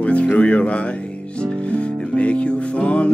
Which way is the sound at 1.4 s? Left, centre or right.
Left.